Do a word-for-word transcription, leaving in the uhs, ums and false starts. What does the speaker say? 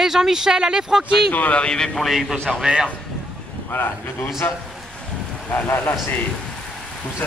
Jean-Michel, allez Francky. Tour de l'arrivée pour les dossards verts. Voilà, le douze. Là, là, là, c'est... Tout ça.